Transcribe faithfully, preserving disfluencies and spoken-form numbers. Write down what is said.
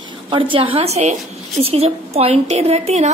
और जहाँ से इसकी जो पॉइंटेड रहती है ना।